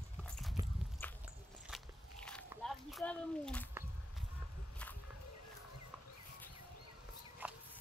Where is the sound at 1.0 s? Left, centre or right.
Centre.